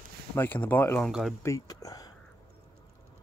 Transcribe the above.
Making the bite alarm go beep.